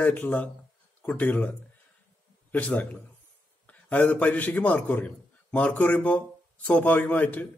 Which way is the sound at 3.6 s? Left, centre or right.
Left.